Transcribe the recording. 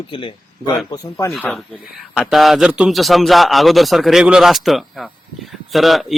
केले, कालपासून पाणी चालू केले. आता जर तुमचं समजा अगोदर सारखं रेग्युलर असतं तर.